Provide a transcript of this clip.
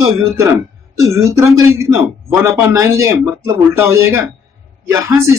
व्युत्क्रम, तो व्युत्क्रम करेंगे कितना 1/9 हो जाएगा, मतलब उल्टा हो जाएगा। यहां से।